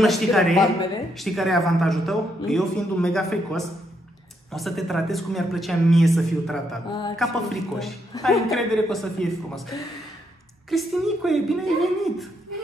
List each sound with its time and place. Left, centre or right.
0.0 s speech: centre
6.9 s speech: centre
7.2 s speech: centre
8.1 s speech: centre
8.5 s speech: centre